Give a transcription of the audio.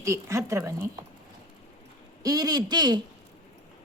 ಹತ್ತಿರ ಬನ್ನಿ. ಈ ರೀತಿ.